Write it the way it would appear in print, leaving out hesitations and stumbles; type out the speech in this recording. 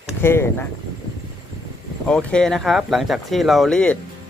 โอเคนะ โอเคนะครับ หลังจากที่เรารีด